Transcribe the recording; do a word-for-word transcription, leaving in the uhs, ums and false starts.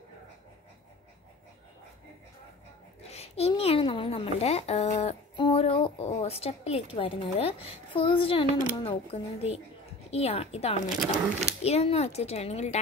ഇനിയാണ് നമ്മൾ നമ്മളുടെ ഓരോ സ്റ്റെപ്പിലേക്ക് വരുന്നത്. ഫസ്റ്റ് തന്നെ നമ്മൾ നോക്കുന്നത് ഈ ഇതാണ് കേട്ടോ. ഇതെന്ന് വെച്ചിട്ടുണ്ടെങ്കിൽ.